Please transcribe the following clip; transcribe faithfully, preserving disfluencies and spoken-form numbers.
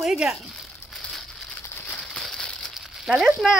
It got. Now this not.